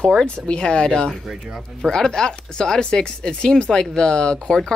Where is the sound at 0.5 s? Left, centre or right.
Left.